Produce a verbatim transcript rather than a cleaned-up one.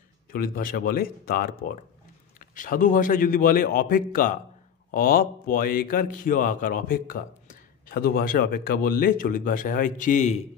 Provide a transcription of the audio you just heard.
চলিত ভাষা বলে তারপর। সাধু ভাষায় যদি বলে অপেক্ষা, অ পয়কার ক্ষীয় আকার অপেক্ষা, সাধু ভাষায় অপেক্ষা বললে চলিত ভাষায় হয় চেয়ে।